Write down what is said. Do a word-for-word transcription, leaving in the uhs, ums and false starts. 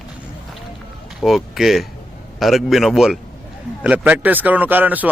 Okay, આ રગ્બીનો બોલ. એટલે પ્રેક્ટિસ કરવાનું કારણ શું?